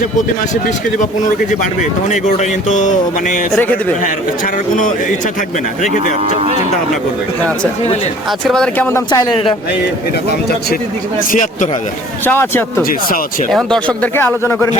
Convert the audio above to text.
প্রতি মাসে 20 কেজি বা 15 কেজি বাড়বে, তখন এই গরুটা কিন্তু মানে রেখে দিবে? হ্যাঁ, ছাড়ার কোনো ইচ্ছা থাকবে না, রেখে দেওয়ার চিন্তা ভাবনা করবে। আচ্ছা, আজকের বাজারে কেমন দাম চাইলেন এটা? ভাই, এটা দাম চাচ্ছে 76,000। চাওয়া 76? জি, চাওয়া 76। এখন দর্শকদেরকে আলোচনা করে।